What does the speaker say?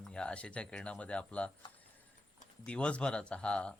या आशेच्या किरणामध्ये आपला दिवसभराचा हा.